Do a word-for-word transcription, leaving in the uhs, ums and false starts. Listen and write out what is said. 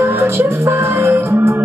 Petrified.